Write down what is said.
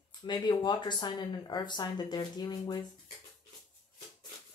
Maybe a water sign and an earth sign that they're dealing with.